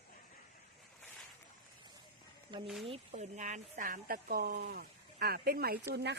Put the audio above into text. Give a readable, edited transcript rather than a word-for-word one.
วันนี้เปิดงาน3ตะกอ เป็นไหมจุนนะคะ